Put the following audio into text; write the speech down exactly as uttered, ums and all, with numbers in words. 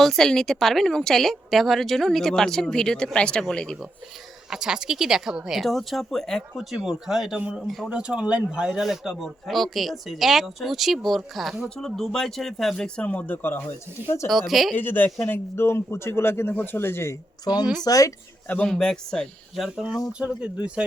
Wholesale নিতে পারবেন এবং চাইলে ব্যবহারের জন্য নিতে পারছেন। ভিডিওতে প্রাইসটা বলে দিব। আচ্ছা, আজকে কি দেখাবো ভাইয়া? এটা হচ্ছে আপু এক কুচি বোরখা। এটা মোটামুটি হচ্ছে অনলাইন ভাইরাল একটা বোরখা। ওকে, এক কুচি বোরখা। এটা হচ্ছে হলো Dubai cherry fabrics এর মধ্যে করা হয়েছে, ঠিক আছে? Okay. এবং এই যে দেখেন একদম কুচিগুলা কিন্তু হচ্ছে হলো যে ফ্রন্ট সাইড এবং ব্যাক সাইড, যার কারণে হচ্ছে হলো কি দুই সাইড।